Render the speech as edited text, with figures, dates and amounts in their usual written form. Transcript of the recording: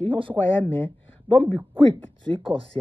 Ihe ọsọkwa ya mee, don't be quick to ịcurse.